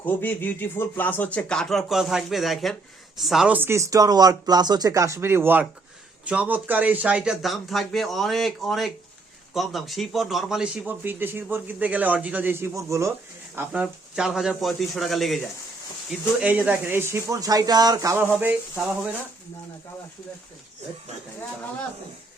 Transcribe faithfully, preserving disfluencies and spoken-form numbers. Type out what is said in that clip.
খুবই beautiful, plus হচ্ছে cutwork করা থাকবে। দেখেন, সারোস্কি stone work plus হচ্ছে কাশ্মীরি ওয়ার্ক। চমৎকার এই শাড়িটার দাম থাকবে অনেক অনেক কম দাম। শিপন, নর্মালি শিপন, প্রিন্টে শিপন কিনতে গেলে অরিজিনাল যে শিপন গুলো আপনার চার হাজার পঁয়ত্রিশশো টাকা লেগে যায়। কিন্তু এই যে দেখেন, এই শিপন শাড়িটার কালার হবে, কালার হবে না? না না, কালার শুধু একটাই। হ্যাঁ, কালার আছে।